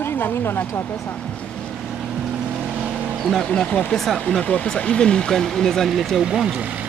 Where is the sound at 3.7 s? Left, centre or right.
Left.